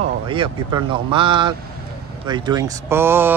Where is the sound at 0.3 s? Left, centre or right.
Centre.